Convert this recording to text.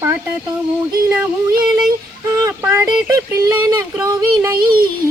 పాటతో ఊగిన ఊయలై ఆ పాడేటి పిల్లన గ్రోవినై.